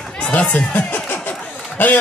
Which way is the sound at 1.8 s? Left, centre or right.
Left.